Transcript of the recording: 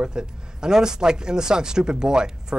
Worth it. I noticed, like, in the song Stupid Boy, for